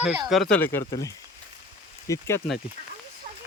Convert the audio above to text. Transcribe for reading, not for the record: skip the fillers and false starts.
करतले करतले, इतक्यात नाही ती.